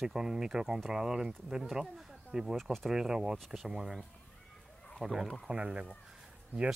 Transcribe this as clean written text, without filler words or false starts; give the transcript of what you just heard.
Y con un microcontrolador dentro y puedes construir robots que se mueven con el Lego. Y